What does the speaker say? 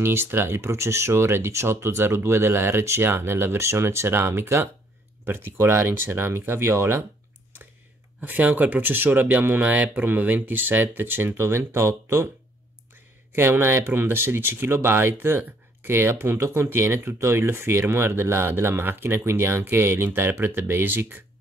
Sinistra il processore 1802 della RCA nella versione ceramica, in particolare in ceramica viola. A fianco al processore abbiamo una EPROM 27128, che è una EPROM da 16 KB che appunto contiene tutto il firmware della macchina e quindi anche l'interprete BASIC.